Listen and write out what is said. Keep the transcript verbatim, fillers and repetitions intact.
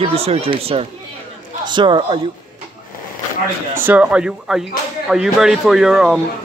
Give you surgery, sir. Sir, are you? Sir, are you are you are you ready for your um?